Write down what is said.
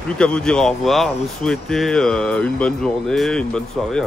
Plus qu'à vous dire au revoir, vous souhaiter une bonne journée, une bonne soirée.